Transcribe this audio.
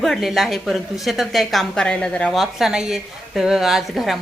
उघडलेला आहे, परंतु शेतात काही काम करायला जरा वापसा नाही आहे. तर आज घरा.